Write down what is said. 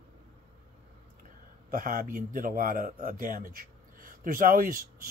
the hobby and did a lot of damage. There's always